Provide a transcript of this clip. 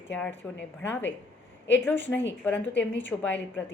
વિદ્યાર્થીઓને ભણાવે એટલું જ નહીં, પરંતુ તેમની છુપાયેલી પ્રતિભા.